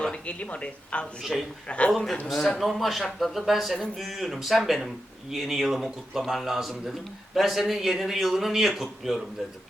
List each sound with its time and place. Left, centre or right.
0.0 s speech: centre
1.2 s a man's voice: centre
1.6 s speech: left
2.3 s a man's voice: centre